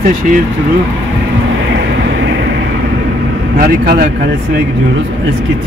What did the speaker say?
Şehir turu Narikala Kalesi'ne gidiyoruz. Eski